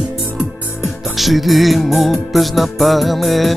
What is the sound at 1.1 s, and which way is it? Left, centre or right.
Music, centre.